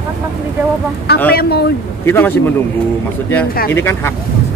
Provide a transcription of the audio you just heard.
Apa yang mau Kita masih menunggu, maksudnya ini kan hak.